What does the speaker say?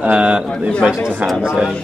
The information to hand. So.